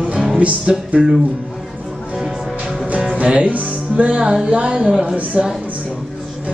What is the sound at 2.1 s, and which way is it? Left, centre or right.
Music, centre.